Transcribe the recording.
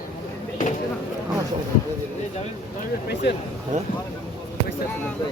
হ্যাঁ।